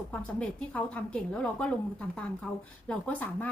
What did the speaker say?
ความสำเร็จที่เขาทำเก่งแล้วเราก็ลงมือทำตามเขาเราก็สามารถ